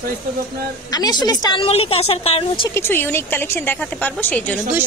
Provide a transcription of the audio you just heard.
আমি আসলে ইস্টার্ন মল্লিক আসার কারণ হচ্ছে কিছু ইউনিক কালেকশন দেখাতে পারবো সেই জন্য।